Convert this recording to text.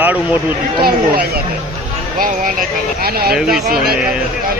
કાળું મોટું અમુક 2300 ને.